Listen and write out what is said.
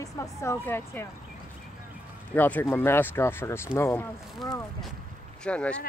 They smell so good too. I gotta take my mask off so I can smell them. Smells really good. Is that nice?